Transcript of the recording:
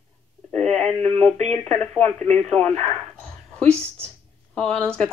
En mobiltelefon till min son. Schysst. Har han önskat.